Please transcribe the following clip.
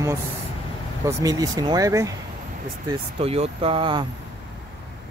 2019, este es Toyota.